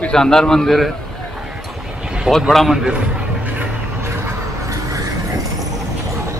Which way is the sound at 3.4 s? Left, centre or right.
Right.